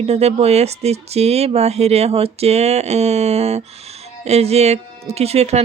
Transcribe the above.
ভিডিওতে ভয়েস দিচ্ছি। বাহিরে হচ্ছে এই যে কিছু একটা।